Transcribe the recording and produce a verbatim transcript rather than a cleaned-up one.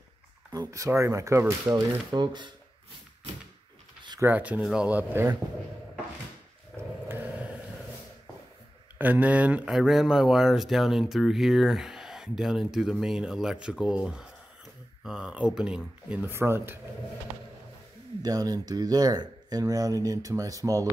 Oops, sorry, my cover fell here, folks. Scratching it all up there. And then I ran my wires down in through here, down in through the main electrical, uh, opening in the front, down in through there, and routed into my small little